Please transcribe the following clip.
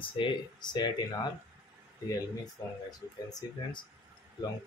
Say set in our Realme phone guys. You can see friends, long.